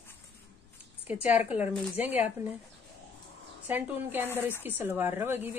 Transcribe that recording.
इसके 4 कलर मिल जाएंगे आपने। सेंटून के अंदर इसकी सलवार रहेगी।